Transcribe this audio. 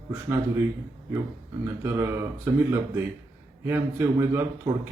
कृष्णा धुरी, योग नंतर समीर लब्दे हे आमचे उमेदवार थोडक्यात.